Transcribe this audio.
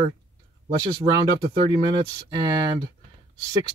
Let's just round up to 30 minutes and 6.